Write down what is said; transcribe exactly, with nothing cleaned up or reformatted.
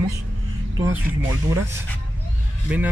Todas sus molduras. Ven.